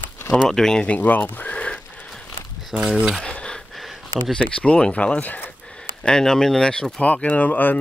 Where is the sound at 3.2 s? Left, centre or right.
Centre.